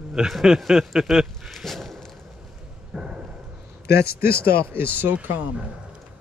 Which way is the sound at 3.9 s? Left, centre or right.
Right.